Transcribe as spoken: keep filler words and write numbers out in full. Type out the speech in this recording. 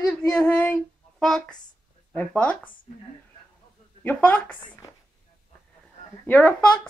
Hey, fox. A fox? You're fox. You're a fox.